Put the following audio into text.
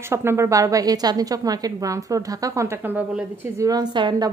Shop number 12/A, Chandni Chowk market, ground floor, Dhaka. Contact number বলে দিচ্ছি 017।